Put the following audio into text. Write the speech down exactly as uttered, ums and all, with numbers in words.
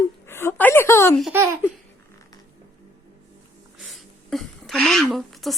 Alihan. Tamam mı? Bu da